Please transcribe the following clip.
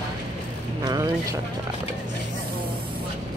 Non-truck drivers.